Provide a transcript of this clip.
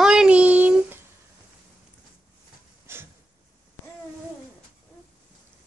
Morning.